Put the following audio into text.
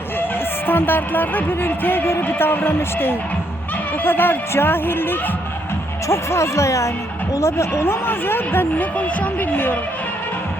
Standartlarda bir ülkeye göre bir davranış değil. Bu kadar cahillik çok fazla yani. Olamaz ya, ben ne konuşacağım bilmiyorum.